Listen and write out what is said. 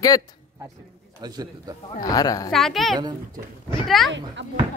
సాకేత్. ఆరా. సాకేత్ ఇట్రా.